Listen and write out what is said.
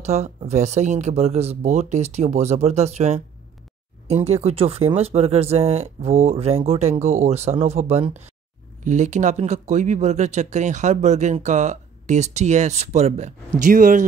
था वैसा ही इनके बर्गर्स बहुत टेस्टी और बहुत ज़बरदस्त जो हैं। इनके कुछ जो फेमस बर्गर्स हैं वो रैंगो टैंगो और सन ऑफ अ बन, लेकिन आप इनका कोई भी बर्गर चेक करें, हर बर्गर इनका टेस्टी है, सुपर्ब है। जी।